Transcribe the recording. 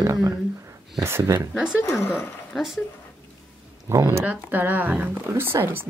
だから。滑る。ラスなんか、ラスゴムの。だったら、なんかうるさいです。